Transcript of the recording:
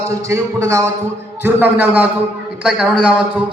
చేయుపుడు కావచ్చు, చిరునవ్వు కావచ్చు, ఇట్లా ఇట్లా కావచ్చు.